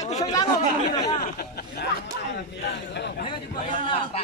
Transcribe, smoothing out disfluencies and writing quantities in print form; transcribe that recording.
Ito siya ilango.